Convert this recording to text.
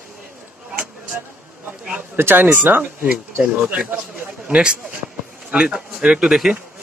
Chinese না? Chinese. ওকে, next একটু দেখি।